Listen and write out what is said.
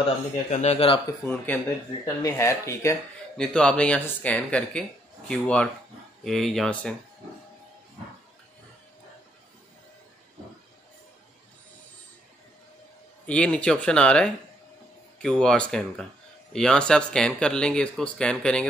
आपने क्या करना है, अगर आपके फ़ोन के अंदर रिटर्न में है ठीक है, नहीं तो आपने यहाँ से स्कैन करके QR ये यहाँ से ये नीचे ऑप्शन आ रहा है QR scan का, यहाँ से आप स्कैन कर लेंगे। इसको स्कैन करेंगे।